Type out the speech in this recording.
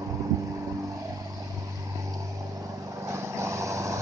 (no speech)